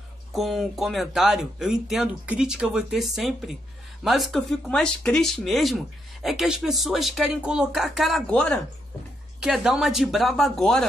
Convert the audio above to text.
Com o comentário. Eu entendo, crítica eu vou ter sempre. Mas o que eu fico mais triste mesmo é que as pessoas querem colocar a cara agora. Quer dar uma de braba agora.